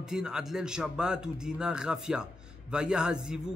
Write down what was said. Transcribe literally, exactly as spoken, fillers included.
עד ליל שבת ודינא רפיה, והיה הזיווג.